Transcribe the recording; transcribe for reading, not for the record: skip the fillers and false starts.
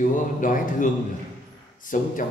Chúa đoái thương sống trong.